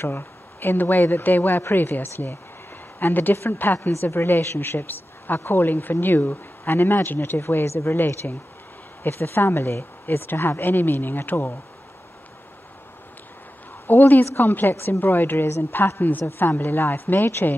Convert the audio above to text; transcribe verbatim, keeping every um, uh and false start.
In the way that they were previously, and the different patterns of relationships are calling for new and imaginative ways of relating, if the family is to have any meaning at all. All these complex embroideries and patterns of family life may change.